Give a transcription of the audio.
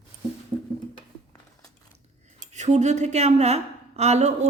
সূর্য থেকে আমরা আলো ও